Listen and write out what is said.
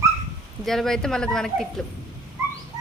జలుబు అయితే మళ్ళీ మనకి తిట్లు.